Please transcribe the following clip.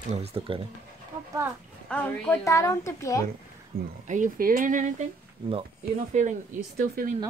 No ves tocar, ¿eh? Papá, ¿cortaron tu pie? Bueno, no. Are you feeling anything? No. You not feeling? You still feeling numb?